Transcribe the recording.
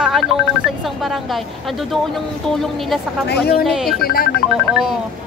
Ano, sa isang barangay, ando doon yung tulong nila sa kapwa nila May unity eh. sila, may Oo.